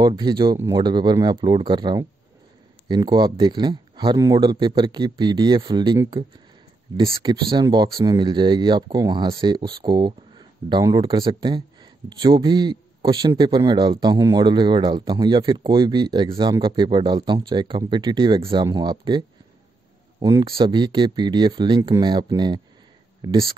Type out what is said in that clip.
और भी जो मॉडल पेपर मैं अपलोड कर रहा हूँ इनको आप देख लें। हर मॉडल पेपर की PDF link description box में मिल जाएगी आपको, वहाँ से उसको डाउनलोड कर सकते हैं। जो भी क्वेश्चन पेपर मैं डालता हूँ, मॉडल पेपर डालता हूँ या फिर कोई भी एग्ज़ाम का पेपर डालता हूँ, चाहे कॉम्पिटिटिव एग्ज़ाम हो आपके, उन सभी के PDF link मैं अपने।